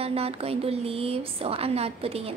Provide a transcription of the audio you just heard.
Not going to leave, so I'm not putting in.